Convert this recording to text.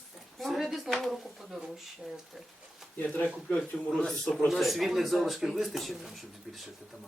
Ну, гляди, з нового року подорожчає. Ні, треба купляти в цьому році У нас 100%. вільних залишків вистачить там, щоб збільшити там.